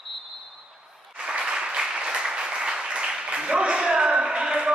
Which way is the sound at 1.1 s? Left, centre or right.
Right.